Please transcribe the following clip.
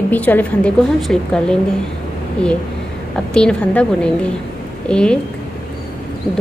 बीच वाले फंदे को हम स्लिप कर लेंगे। ये अब 3 फंदा बुनेंगे, 1।